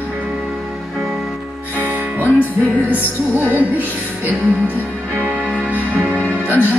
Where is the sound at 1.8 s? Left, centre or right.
Right.